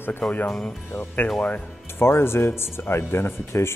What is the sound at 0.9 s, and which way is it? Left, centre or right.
Speech, left.